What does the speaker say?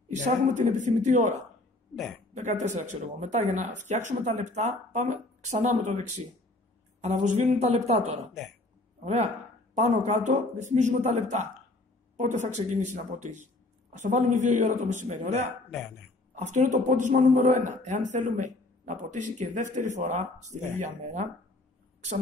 Εισάγουμε την επιθυμητή ώρα. Ναι. 14 ξέρω εγώ. Μετά για να φτιάξουμε τα λεπτά πάμε ξανά με το δεξί. Αναβοσβήνουμε τα λεπτά τώρα. Ναι. Ωραία. Πάνω κάτω ρυθμίζουμε τα λεπτά. Πότε θα ξεκινήσει να ποτίζει. Ας το βάλουμε 2 η ώρα το μεσημέρι. Ωραία. Ναι. Αυτό είναι το πότισμα νούμερο 1. Εάν θέλουμε να ποτίσει και δεύτερη φορά στην ίδια μέρα,